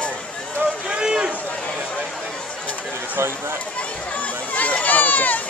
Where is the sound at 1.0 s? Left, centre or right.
Right.